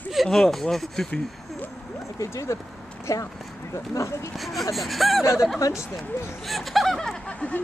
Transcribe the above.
Oh, I love 2 feet. Okay, do the pound. No, the punch thing.